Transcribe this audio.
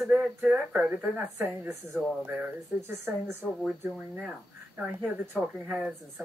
To their credit, they're not saying this is all there is. They're just saying this is what we're doing now. Now, I hear the talking heads and some.